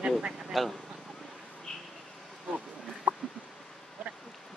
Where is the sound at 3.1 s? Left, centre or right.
Right.